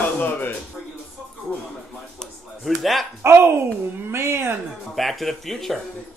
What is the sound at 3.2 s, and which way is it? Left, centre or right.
Speech, right.